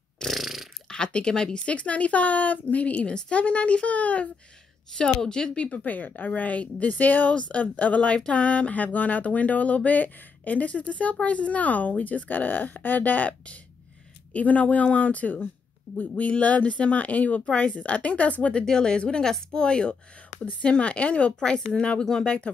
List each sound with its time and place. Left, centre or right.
0.3 s a sound: centre
0.8 s speech: left
5.2 s speech: centre
5.6 s speech: left
14.3 s speech: left
18.7 s speech: centre
21.4 s speech: left
22.0 s speech: centre